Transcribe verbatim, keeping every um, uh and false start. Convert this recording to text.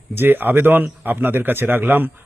যে আবেদন আপনাদের কাছে রাখলাম।